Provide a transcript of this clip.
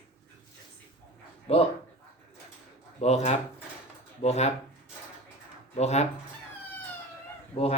โบ โบครับ โบครับ โบครับ โบครับ